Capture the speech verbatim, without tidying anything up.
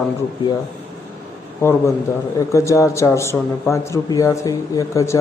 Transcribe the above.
રૂપિયા. પોરબંદર એક હજાર ચારસો ને પાંચ રૂપિયાથી એક હજાર.